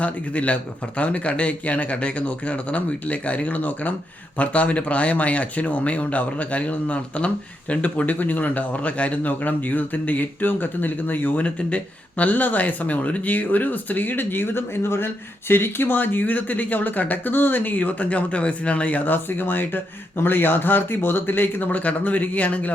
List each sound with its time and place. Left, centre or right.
0.0 s a man's voice: left